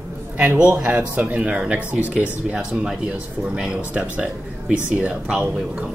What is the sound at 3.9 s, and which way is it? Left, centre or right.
Speech, right.